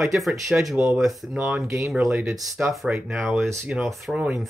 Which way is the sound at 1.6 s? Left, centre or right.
Right.